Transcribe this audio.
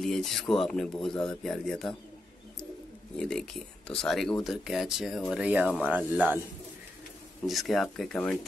लिए जिसको आपने बहुत ज़्यादा प्यार दिया था। ये देखिए, तो सारे कबूतर कैच है। और यह हमारा लाल, जिसके आपके कमेंट।